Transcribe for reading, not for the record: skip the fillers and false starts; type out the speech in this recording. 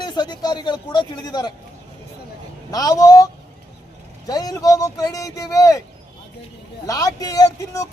Police ಅಧಿಕಾರಿಗಳು ಕೂಡ ತಿಳಿದಿದ್ದಾರೆ. ನಾವು ಜೈಲ್ಗೆ ಹೋಗೋಕ್ ರೆಡಿ ಇದ್ದೀವಿ, ಲಾಠಿ ಏಟ್ ತಿನ್ನೋಕ್.